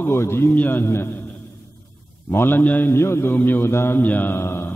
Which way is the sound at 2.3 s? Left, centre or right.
Left.